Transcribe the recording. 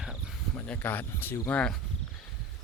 ครับบรรยากาศชิลมาก